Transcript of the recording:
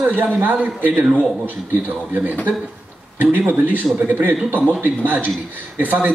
Degli animali e dell'uomo si intitola ovviamente. È un libro bellissimo perché prima di tutto ha molte immagini e fa